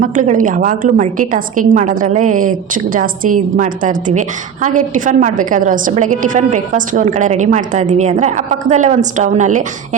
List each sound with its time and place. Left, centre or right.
0.0 s a woman's voice: right